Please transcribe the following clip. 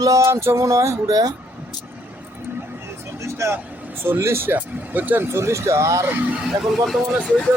আনছো মনে হয় উড়ে 40টা, বুঝছেন, 40টা। আর এখন বর্তমানে সৌদি।